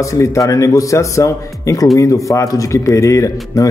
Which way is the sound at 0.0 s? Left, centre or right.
Left.